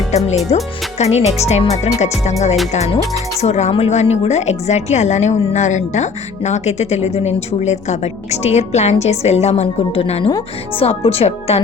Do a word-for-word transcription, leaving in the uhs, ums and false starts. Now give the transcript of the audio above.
లేదు, కానీ next time మాత్రం ఖచ్చితంగా వెళ్తాను. సో రాముల వారిని కూడా ఎగ్జాక్ట్లీ అలానే ఉన్నారంట. నాకైతే తెలీదు, నేను చూడలేదు కాబట్టి next year plan చేసి వెళ్దాం అనుకుంటున్నాను. సో అప్పుడు చెప్తాను.